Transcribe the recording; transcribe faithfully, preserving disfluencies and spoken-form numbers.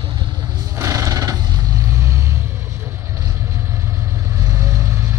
(no speech)